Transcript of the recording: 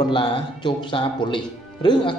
ដុល្លារចូលផ្សារប៉ូលិសរឿងអា